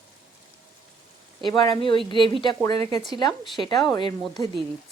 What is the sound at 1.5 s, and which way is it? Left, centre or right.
Speech, centre.